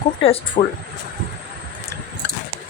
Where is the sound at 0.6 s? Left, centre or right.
Left.